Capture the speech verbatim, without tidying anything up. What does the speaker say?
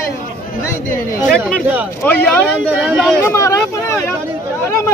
नहीं देनी। एक मिनट ओ यार, लंग मारा पर यार।